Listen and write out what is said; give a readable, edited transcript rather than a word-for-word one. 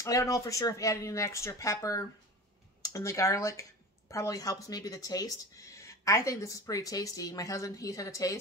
I don't know for sure if adding an extra pepper and the garlic probably helps maybe the taste. I think this is pretty tasty. My husband, he took a taste.